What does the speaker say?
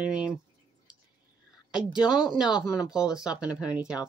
I mean? I don't know if I'm going to pull this up in a ponytail.